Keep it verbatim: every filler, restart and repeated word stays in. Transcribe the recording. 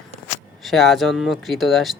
সে আজন্ম ক্রীতদাস।